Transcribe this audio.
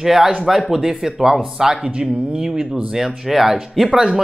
Reais vai poder efetuar um saque de R$ 1.200. E para as